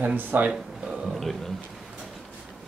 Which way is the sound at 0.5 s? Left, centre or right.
Centre.